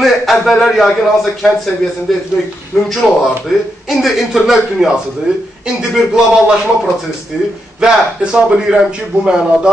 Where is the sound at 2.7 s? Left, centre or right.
Centre.